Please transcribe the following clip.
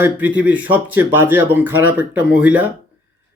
পৃথিবীর সবচেয়ে বাজে এবং খারাপ একটা মহিলা।